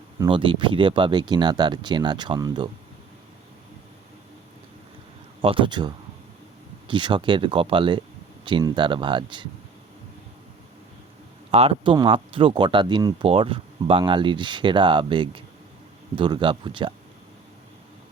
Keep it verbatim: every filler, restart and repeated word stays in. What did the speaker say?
নদী ফিরে পাবে কিনা তার চেনা ছন্দ। অথচ কৃষকের কপালে চিন্তার ভাঁজ। আর তো মাত্র কটা দিন পর বাঙালির সেরা আবেগ দুর্গাপূজা।